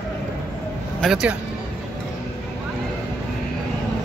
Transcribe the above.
Nagatia.